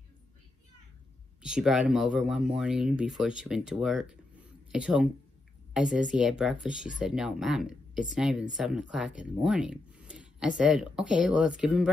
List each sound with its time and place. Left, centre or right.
1.4 s speech: centre